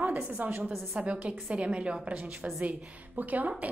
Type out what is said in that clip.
Uma decisão juntas e saber o que que seria melhor pra gente fazer. Porque eu não tenho